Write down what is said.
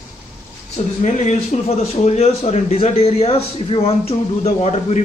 So this is mainly useful for the soldiers or in desert areas if you want to do the water purification.